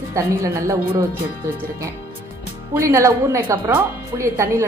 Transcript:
தண்ணியில் நல்லா ஊற வச்சு எடுத்து வச்சுருக்கேன். புளி நல்லா ஊறினதுக்கப்புறம் புளியை தண்ணியில்.